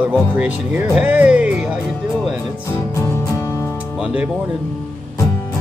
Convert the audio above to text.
Of all creation here. Hey, how you doing? It's Monday morning.